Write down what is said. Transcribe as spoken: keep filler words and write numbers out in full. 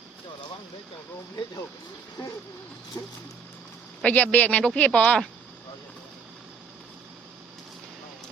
เจ้าระวังเด้อเจ้าโรมเด้อเจ้า ไปเหยียบเบรกแม่ลูกพี่ปอ